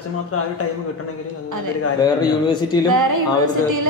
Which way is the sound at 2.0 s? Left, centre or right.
Centre.